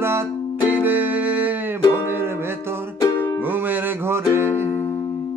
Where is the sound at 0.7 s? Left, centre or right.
Right.